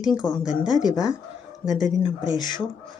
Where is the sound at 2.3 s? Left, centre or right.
Centre.